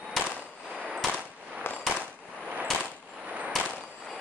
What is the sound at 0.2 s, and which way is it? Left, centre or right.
Machine gun, centre.